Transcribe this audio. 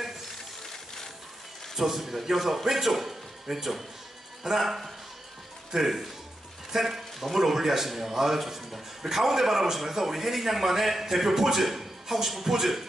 좋습니다. 이어서 왼쪽, 왼쪽. 하나, 둘, 셋. 너무 러블리 하시네요. 아, 좋습니다. 우리 가운데 바라보시면서 우리 혜린 양만의 대표 포즈, 하고 싶은 포즈.